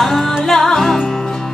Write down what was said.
ら。